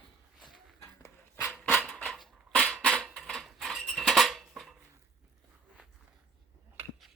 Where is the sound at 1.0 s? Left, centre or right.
Left.